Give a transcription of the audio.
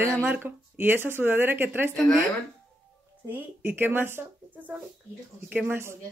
Marco. ¿Y esa sudadera que traes también? Sí. ¿Y qué más? ¿Y qué más?